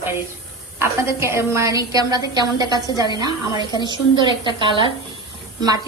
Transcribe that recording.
আপনাদের মানে ক্যামেরাতে কেমন দেখাচ্ছে জানি না, আমার এখানে সুন্দর একটা কালার মাটি।